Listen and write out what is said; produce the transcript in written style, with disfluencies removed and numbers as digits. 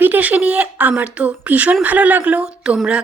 Invitation নিয়ে আমার তো ভীষণ ভালো লাগলো। তোমরা